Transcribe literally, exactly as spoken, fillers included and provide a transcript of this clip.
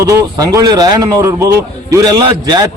ಸಂಗೊಳ್ಳಿ ರಾಯಣ್ಣನವರು ಇರ್ಬೋದು, ಇವರೆಲ್ಲ ಜಾತಿ.